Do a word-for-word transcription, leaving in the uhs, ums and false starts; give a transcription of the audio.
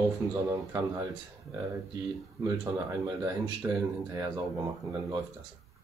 Sondern kann halt äh, die Mülltonne einmal dahinstellen, hinterher sauber machen, dann läuft das.